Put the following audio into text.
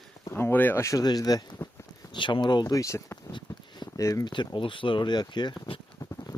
Ama oraya aşırı derecede çamur olduğu için evin bütün oluk suları oraya akıyor.